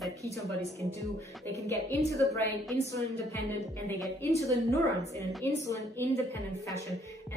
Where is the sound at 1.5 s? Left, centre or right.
Centre.